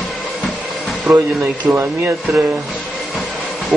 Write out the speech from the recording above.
Пройденные километры.